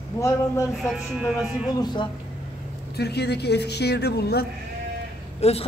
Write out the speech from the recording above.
Bu hayvanların satışında nasip olursa Türkiye'deki Eskişehir'de bulunan Öz